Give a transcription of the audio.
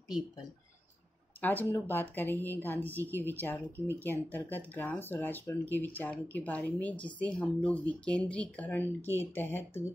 People. आज हम लोग बात कर रहे हैं गांधी जी के विचारों के अंतर्गत ग्राम स्वराज पर उनके विचारों के बारे में, जिसे हम लोग विकेंद्रीकरण के तहत।